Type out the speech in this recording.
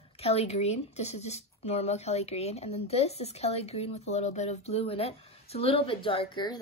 Kelly green. This is just normal Kelly green. And then this is Kelly green with a little bit of blue in it. It's a little bit darker.